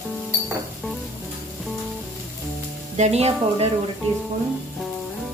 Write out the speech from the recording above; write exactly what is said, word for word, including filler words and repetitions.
தனியா பவுடர் ஒரு டீஸ்பூன்.